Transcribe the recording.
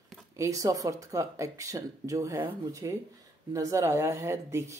S of earth का action जो है मुझे नजर आया है। देखिए।